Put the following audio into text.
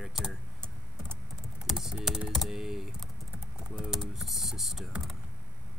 Character. This is a closed system.